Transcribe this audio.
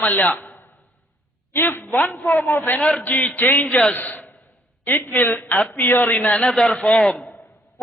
അല്ല. If one form of energy changes, it will appear in another form.